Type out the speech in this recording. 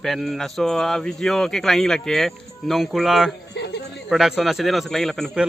Pen laso video keklang lake Nongkular Production a-channel along si klang lapen pen.